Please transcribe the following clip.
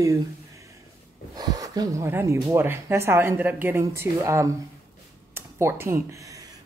Good Lord, I need water. That's how I ended up getting to 14.